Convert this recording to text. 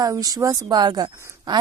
विश्वास बाळगा.